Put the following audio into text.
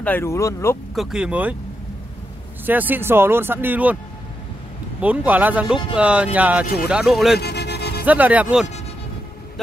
Đầy đủ luôn, lốp cực kỳ mới. Xe xịn sò luôn, sẵn đi luôn. 4 quả la răng đúc nhà chủ đã độ lên, rất là đẹp luôn.